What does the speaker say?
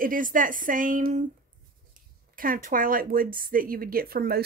It is that same kind of Twilight Woods that you would get from most